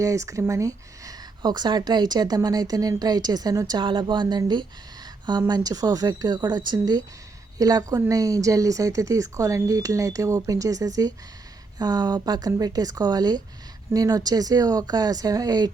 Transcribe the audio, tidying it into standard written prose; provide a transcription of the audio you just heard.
Ice cream అని. ఒకసారి try చేద్దామని అయితే నేను ట్రై చేశాను. చాలా బాగుందండి. మంచి పర్ఫెక్ట్గా కూడా వచ్చింది. ఇలా కొన్ని జెల్లీస్ అయితే తీసుకోవాలండి. వీటిని అయితే ఓపెన్ చేసేసి పక్కన పెట్టేసుకోవాలి. నేను వచ్చేసి ఒక 7-8.